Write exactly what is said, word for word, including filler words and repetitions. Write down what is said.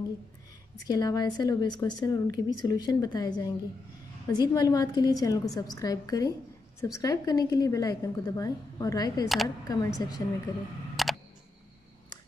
इसके अलावा S L O based question और उनके भी सोल्यूशन बताए जाएंगे। मज़ीद मालूमात के लिए चैनल को सब्सक्राइब करें। सब्सक्राइब करने के लिए बेल आइकन को दबाएं और राय का इजहार कमेंट सेक्शन में करें।